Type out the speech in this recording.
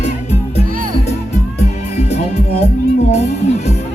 เอางงงง